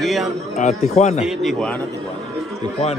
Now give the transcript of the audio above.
A Tijuana. Sí, Tijuana, Tijuana. Tijuana.